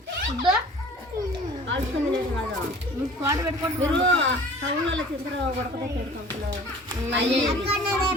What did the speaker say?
కాల్చుకుని తినేది కాదు. కోట పెట్టుకుంటు. మీరు టౌన్లలో తింటారు, ఉడకబెట్టి కంకులు. అయ్యే.